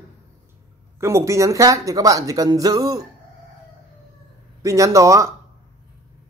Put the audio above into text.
Cái mục tin nhắn khác thì các bạn chỉ cần giữ tin nhắn đó.